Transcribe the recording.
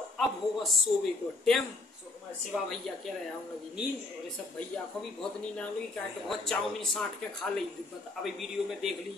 अब होगा सोवे को टाइम। सो हमारे शिवा भैया कह रहे हैं आने लगी नींद, और ऋषभ भैया को भी बहुत नींद आने लगी, क्या कि बहुत चाउमीन साट के खा ली, अभी वीडियो में देख ली।